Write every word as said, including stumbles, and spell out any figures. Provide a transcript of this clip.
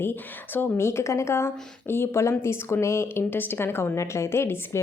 So మీకు కనుక ఈ పొలం తీసుకునే ఇంట్రెస్ట్ కనుక ఉన్నట్లయితే డిస్ప్లే.